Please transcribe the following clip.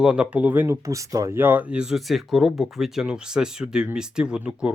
Наполовину пуста. Я із оцих коробок витягнув все сюди, вмістив в одну коробку.